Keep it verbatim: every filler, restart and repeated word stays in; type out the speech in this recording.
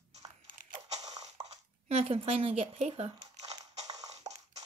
Now I can finally get paper.